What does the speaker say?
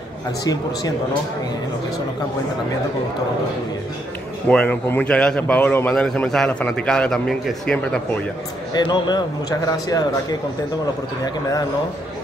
Al 100%, ¿no? En lo que son los campos de entrenamiento con los Toronto Blue Jays. Bueno, pues muchas gracias, Paolo. Mándale ese mensaje a la fanaticada también que siempre te apoya. No, muchas gracias, de verdad que contento con la oportunidad que me dan, ¿no?